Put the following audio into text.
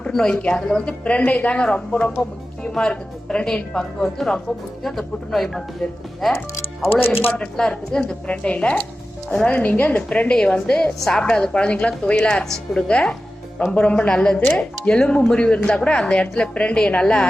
புற்றுநோய்க்கு அதில் வந்து பிரண்டை தாங்க ரொம்ப ரொம்ப முக்கியமாக இருக்குது. பிரண்டையின் பங்கு வந்து ரொம்ப முக்கியம் அந்த புற்றுநோய் மருந்துல இருக்குதுங்க. அவ்வளோ இம்பார்ட்டண்ட்லாம் இருக்குது அந்த பிரண்டையில். அதனால் நீங்கள் இந்த பிரண்டையை வந்து சாப்பிடாத குழந்தைங்களாம் துவையலாக அரைச்சி கொடுங்க, ரொம்ப ரொம்ப நல்லது. எலும்பு முறிவு இருந்தால் கூட அந்த இடத்துல பிரண்டையை நல்லா